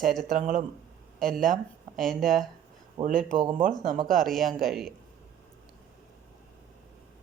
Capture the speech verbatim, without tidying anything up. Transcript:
ചരിത്രങ്ങളും എല്ലാം അതിന്റെ ഉള്ളിൽ പോകുമ്പോൾ നമുക്ക് അറിയാൻ കഴിയും.